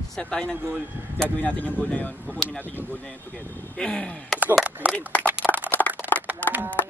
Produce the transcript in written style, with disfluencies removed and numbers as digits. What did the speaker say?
Set tayo ng goal, gagawin natin yung goal na yon, kukunin natin yung goal na yon together. Okay? Let's go! Bring it in!